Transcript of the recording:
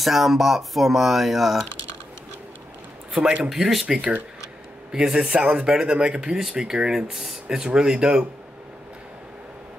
Soundbot for my computer speaker, because it sounds better than my computer speaker, and it's really dope.